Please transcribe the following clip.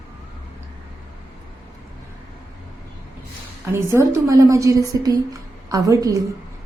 आणि जर तुम्हाला माझी रेसिपी आवडली.